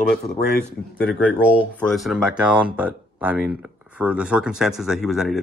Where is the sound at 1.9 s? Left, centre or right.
Centre.